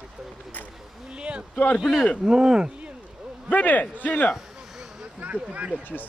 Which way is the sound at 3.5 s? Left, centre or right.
Left.